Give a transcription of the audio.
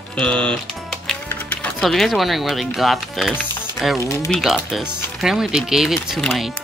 So if you guys are wondering where they got this, we got this. Apparently they gave it to my